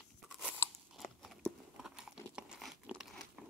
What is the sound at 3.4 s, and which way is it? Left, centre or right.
Crumpling, centre.